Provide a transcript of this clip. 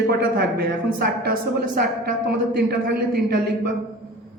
কয়টা থাকবে, এখন চারটা আছে বলে চারটা, তোমাদের তিনটা থাকলে তিনটা লিখবা।